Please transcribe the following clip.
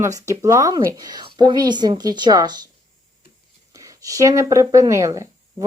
Плани по вісімки чаш ще не припинили.